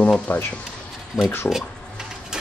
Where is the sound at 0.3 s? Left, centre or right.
Left.